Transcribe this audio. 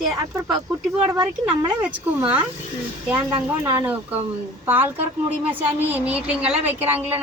அப்புறம் குட்டி போட வரைக்கும் நம்மளே வச்சுக்குவோமா. ஏன் தங்கம் நான் பால் கறக்க முடியுமா சாமி? மீட்டிங்கெல்லாம் வைக்கிறாங்களே.